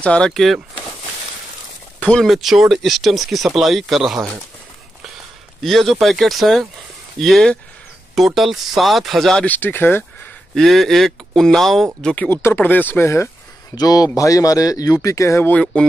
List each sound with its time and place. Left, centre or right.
0.0 s a sound: centre
0.3 s speech: centre
2.0 s a sound: centre
2.2 s speech: centre
5.6 s speech: centre
9.4 s speech: left
10.5 s speech: centre
12.3 s speech: left
12.6 s speech: left
13.0 s speech: left
13.7 s speech: left
15.5 s a sound: centre